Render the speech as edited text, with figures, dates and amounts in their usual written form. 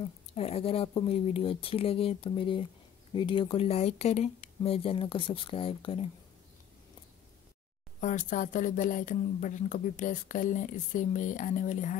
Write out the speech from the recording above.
और अगर आपको मेरी वीडियो अच्छी लगे तो मेरे वीडियो को लाइक करें, मेरे चैनल को सब्सक्राइब करें और साथ वाले bell icon button को भी प्रेस कर लें। इससे मेरे आने वाले हर